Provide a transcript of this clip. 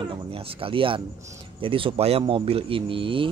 Teman-teman ya, sekalian. Jadi supaya mobil ini